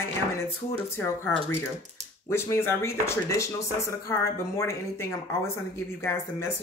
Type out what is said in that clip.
I am an intuitive tarot card reader, which means I read the traditional sense of the card, but more than anything, I'm always going to give you guys the message.